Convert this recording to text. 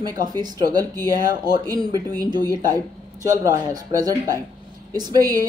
में काफ़ी स्ट्रगल किया है और इन बिटवीन जो ये टाइम चल रहा है प्रेजेंट टाइम, इसमें ये।